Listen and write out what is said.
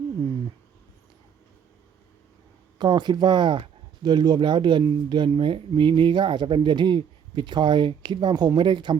ก็คิดว่าโดยรวมแล้วเดือนมีนี้ก็อาจจะเป็นเดือนที่บิตคอยคิดว่าคงไม่ได้ทำ